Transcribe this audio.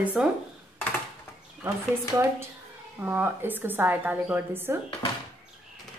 Face cut म यसको सहायताले गर्दैछु।